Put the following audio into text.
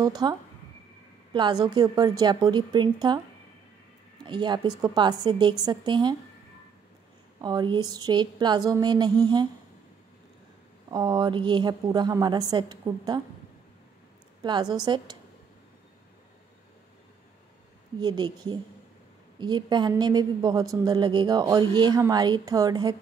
था, प्लाजो के ऊपर जयपुरी प्रिंट था। ये आप इसको पास से देख सकते हैं। और ये स्ट्रेट प्लाजो में नहीं है। और ये है पूरा हमारा set kurta palazzo set. ये देखिए, ये पहनने में भी बहुत सुंदर लगेगा। और ये हमारी थर्ड है।